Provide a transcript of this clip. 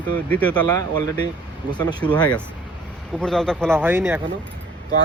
তো দ্বিতীয় তলা অলরেডি গোছানো শুরু হয়ে গেছে, উপর তলাটা খোলা হয়নি এখনো। তো।